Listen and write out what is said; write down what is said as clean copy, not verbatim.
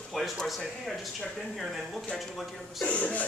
Place where I say, hey, I just checked in here, and they look at you like you have a second head.